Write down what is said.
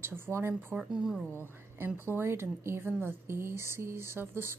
Of one important rule, employed in even the theses of the